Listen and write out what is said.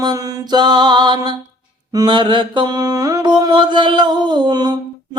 మంచాన నరకంబు మొదలౌను.